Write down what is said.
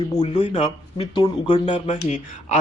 मी बोललोय ना, मी तोंड उघडणार नाही.